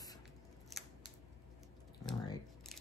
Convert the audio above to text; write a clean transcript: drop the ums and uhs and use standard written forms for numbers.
All right.